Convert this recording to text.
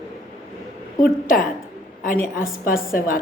उठतात आणि आसपासचं.